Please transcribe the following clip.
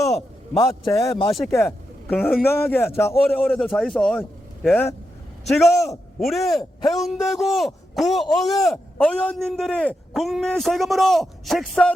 맛 맛있게 건강하게 자 오래오래들 사이소. 예. 지금 우리 해운대구 구의회 의원님들이 국민 세금으로 식사.